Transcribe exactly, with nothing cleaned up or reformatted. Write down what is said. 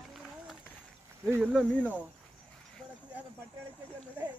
ಏ ಎಲ್ಲ ಮೀನು.